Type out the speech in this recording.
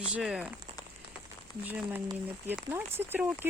Вже мені не 15 років.